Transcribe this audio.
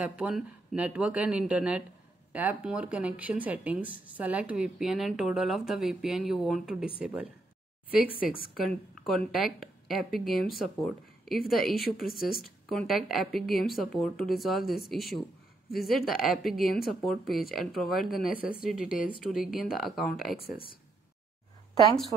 Tap on Network and Internet, tap More Connection Settings, select VPN and toggle off the VPN you want to disable. Fix 6. Contact Epic Games Support. If the issue persists, contact Epic Games Support to resolve this issue. Visit the Epic Games Support page and provide the necessary details to regain the account access. Thanks for